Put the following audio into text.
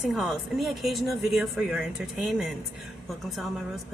Hauls and the occasional video for your entertainment. Welcome to all my Rosebud.